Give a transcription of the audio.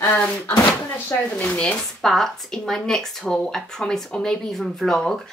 I'm not going to show them in this, but in my next haul, I promise, or maybe even vlog,